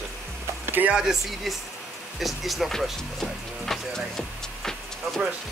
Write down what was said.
Can y'all just see this? It's no pressure, bro. Like, you know what I'm saying? Like, no pressure.